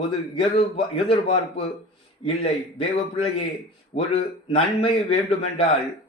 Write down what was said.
எதிர்பார்ப்பு இல்லை. தேவ பிள்ளையே, ஒரு நன்மை வேண்டுமென்றால்.